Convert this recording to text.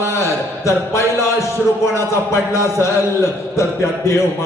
जर पहिला अश्रू कोणाचा पडला असेल तर त्या देव.